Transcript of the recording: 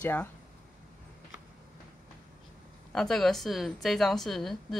家。那这张是日。